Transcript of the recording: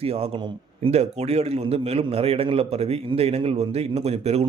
ஆகணும். இந்த கொடியாடுகள் வந்து மேலும் நிறைய இடங்களில் பரவி இந்த இனங்கள் வந்து இன்னும் கொஞ்சம் பெருகணும்.